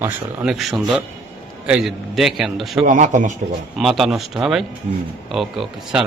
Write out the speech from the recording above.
মাশাআল্লাহ, অনেক সুন্দর। এই যে দেখেন দর্শক, পুরো মাথা নষ্ট করা। মাথা নষ্ট। হ্যাঁ ভাই, ওকে ওকে স্যার।